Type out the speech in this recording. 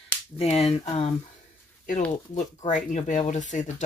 then it'll look great and you'll be able to see the